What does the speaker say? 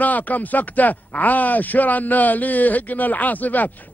هناك مسكته عاشرا لهجن العاصفة.